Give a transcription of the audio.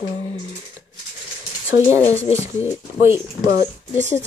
So yeah, that's basically it. Wait, but this is